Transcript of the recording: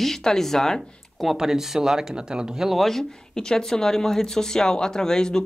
Digitalizar com o aparelho celular aqui na tela do relógio e te adicionar em uma rede social através do